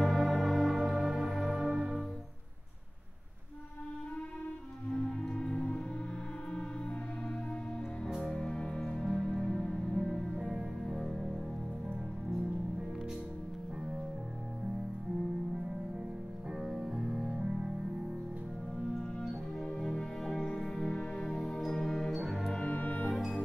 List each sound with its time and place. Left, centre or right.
0.0 s music: centre
1.7 s music: right
4.9 s music: centre
8.3 s music: centre
10.3 s music: centre
16.5 s cello: centre
17.4 s music: centre
19.1 s music: centre
21.5 s music: centre
22.7 s music: left
23.0 s music: centre